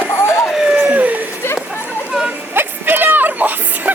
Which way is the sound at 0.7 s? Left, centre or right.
Right.